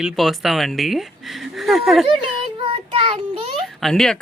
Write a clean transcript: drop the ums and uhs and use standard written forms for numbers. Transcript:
నీళ్ళు పోస్తామండి. అండి.